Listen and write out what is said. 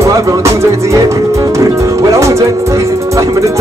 From 228. Well, I 220. I'm in the